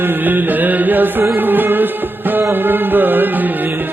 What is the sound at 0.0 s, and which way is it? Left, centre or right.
Music, right.